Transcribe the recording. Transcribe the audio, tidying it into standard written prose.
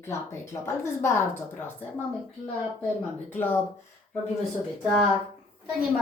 Klapę i klop, ale to jest bardzo proste. Mamy klapę, mamy klop, robimy sobie tak. To nie ma.